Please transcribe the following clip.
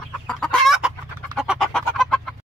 (no speech)